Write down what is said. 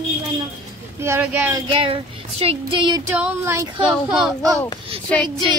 Gather, gather, gather. Strict do you don't like ho ho ho. Strict do.